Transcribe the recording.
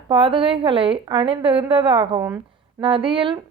பாதுகைகளை அணிந்திருந்ததாகவும் நதியில்.